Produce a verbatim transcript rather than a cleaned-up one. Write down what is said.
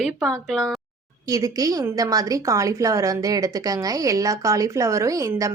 பார்க்கலாம். இதுக்கு இந்த மாதிரி காலிஃப்ளவர் வந்து எடுத்துக்கோங்க. எல்லா காலிஃப்ளவரும் இந்த.